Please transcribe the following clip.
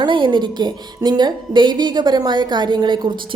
എന്നിരിക്കെ നിങ്ങൾ ദൈവികപരമായ കാര്യങ്ങളെക്കുറിച്ച്.